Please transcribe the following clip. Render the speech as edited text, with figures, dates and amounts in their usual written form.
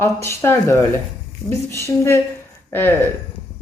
Alt dişler de öyle. Biz şimdi